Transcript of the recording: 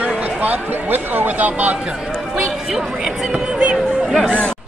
With vodka, with or without vodka? Wait, Hugh Grant's in the movie? Yes.